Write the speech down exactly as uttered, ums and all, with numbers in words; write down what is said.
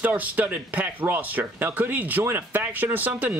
star-studded packed roster. Now, could he join a faction or something?